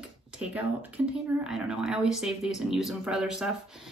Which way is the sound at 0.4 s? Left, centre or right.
Centre.